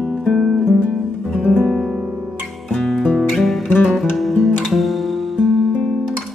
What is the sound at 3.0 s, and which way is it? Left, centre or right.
Music, centre.